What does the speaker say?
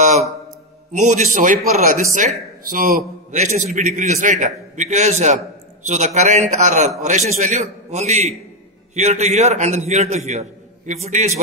move this wiper this side, so resistance will be decreases, right? Because so the current or resistance value only here to here and then here to here. If it is